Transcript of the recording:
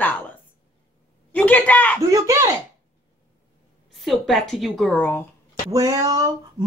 You get that? Do you get it? Silk, back to you, girl. Well,